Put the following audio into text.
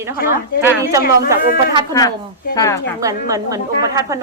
นะคะเนาะเจดีย์จำลองจากองค์พระธาตุพนม ค่ะ เหมือนองค์พระธาตุพน